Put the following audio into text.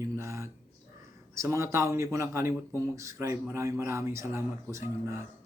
Inyong lahat. Sa mga taong hindi po nakalimot pong mag-subscribe, maraming maraming salamat po sa inyong lahat.